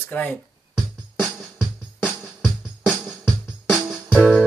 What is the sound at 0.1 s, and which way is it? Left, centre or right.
Speech, centre.